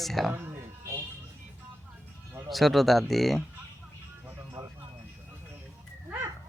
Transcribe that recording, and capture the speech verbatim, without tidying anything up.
ছোট দাদি।